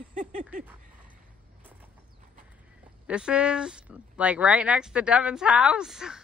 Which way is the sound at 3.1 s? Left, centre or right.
Centre.